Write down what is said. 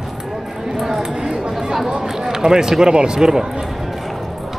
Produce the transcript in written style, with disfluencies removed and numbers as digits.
Calma aí, segura a bola, segura a bola.